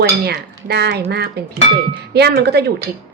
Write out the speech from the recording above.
วยเนี่ยได้มากเป็นพิเศษ เนี่ยมันก็จะอยู่